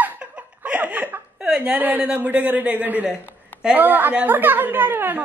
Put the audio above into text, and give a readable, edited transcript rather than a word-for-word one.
ഞാൻ വേണേ നമ്മുടെ റെഡി കണ്ടില്ലേ? ഓ, അത്രക്ക് അഹങ്കാരം വേണോ?